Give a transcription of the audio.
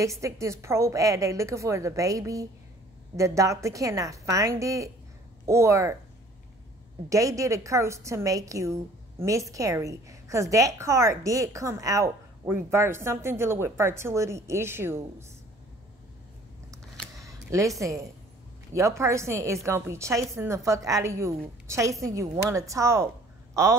They stick this probe at, they looking for the baby. The doctor cannot find it. Or they did a curse to make you miscarry. Because that card did come out reversed. Something dealing with fertility issues. Listen, your person is going to be chasing the fuck out of you. Chasing you, want to talk. All.